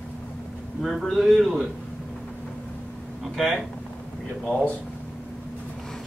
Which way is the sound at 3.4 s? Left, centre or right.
Centre.